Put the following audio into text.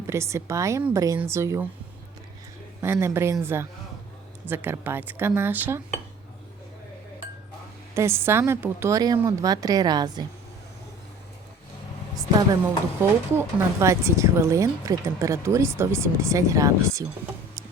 Присипаємо бринзою. У мене бринза закарпатська наша. Те саме повторюємо 2-3 рази. Ставимо в духовку на 20 хвилин при температурі 180 градусів.